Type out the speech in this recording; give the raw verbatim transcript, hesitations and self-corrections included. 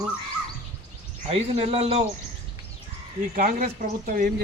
ఐదు నెలల్లో ఈ కాంగ్రెస్ ప్రభుత్వం ఏం.